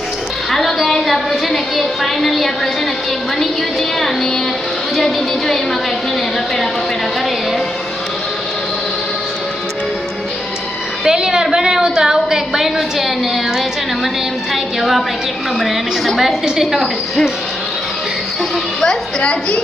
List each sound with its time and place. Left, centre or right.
0.5 s a sound: centre
4.9 s a woman's voice: centre
11.0 s a sound: centre
11.5 s a woman's voice: centre
14.5 s a woman's voice: centre
19.2 s a woman's voice: left